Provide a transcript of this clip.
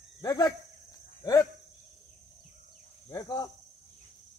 Back, back. Back. Back.